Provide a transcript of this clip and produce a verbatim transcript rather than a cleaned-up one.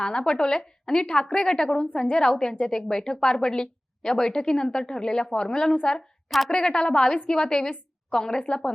नाना पटोले आणि ठाकरे गटाकडून संजय राऊत यांच्यात एक बैठक पार पडली. या बैठकीनंतर ठरलेल्या फॉर्म्युलानुसार ठाकरे गटाला बावीस किंवा तेवीस, काँग्रेसला.